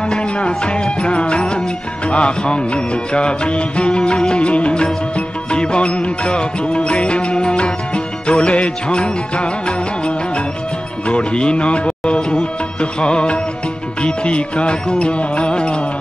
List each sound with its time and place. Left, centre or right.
0.1 s music: left